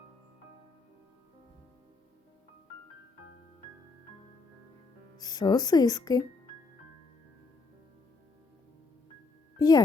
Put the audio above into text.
Сосиски. 5.